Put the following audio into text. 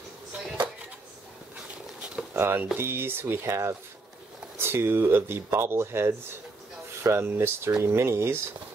On these we have two of the bobbleheads from Mystery Minis.